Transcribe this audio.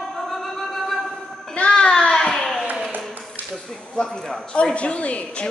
Go, go, go, go, go, go. Nice. Those big fluffy dogs. Oh, Julie.